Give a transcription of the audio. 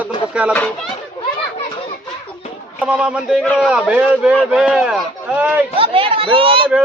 कसं काय आला तू? मामा म्हणते इकडं भेळ भेळ भेळ, ऐ, भेळवाले भेळ.